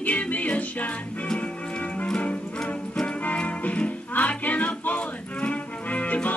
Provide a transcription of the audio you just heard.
Give me a shine. I can afford to.